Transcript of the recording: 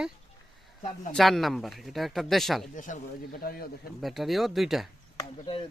4 number. 4 number, এটা একটা দেশাল। দেশাল গরু, এই যে ব্যাটারিও দেখেন। ব্যাটারিও দুইটা। হ্যাঁ, ব্যাটারি।